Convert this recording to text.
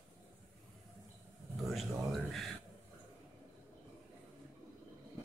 2 dólares.